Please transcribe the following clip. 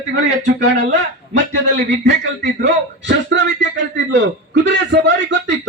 ಹೆಚ್ಚು ಕಾಣಲ್ಲ. ಮಧ್ಯದಲ್ಲಿ ವಿದ್ಯೆ ಕಲ್ತಿದ್ರು, ಶಸ್ತ್ರವಿದ್ಯೆ ಕಲ್ತಿದ್ಲು, ಕುದುರೆ ಸವಾರಿ ಗೊತ್ತಿತ್ತು.